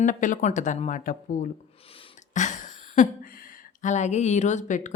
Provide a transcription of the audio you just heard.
పిలకుంటుంది అనమాట పూలు. అలాగే ఈరోజు పెట్టుకున్న.